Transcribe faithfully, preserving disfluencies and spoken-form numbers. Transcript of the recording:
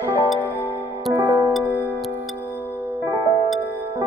(no speech)